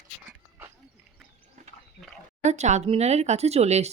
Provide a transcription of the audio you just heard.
চাঁদ মিনারের কাছে চলে এসেছি।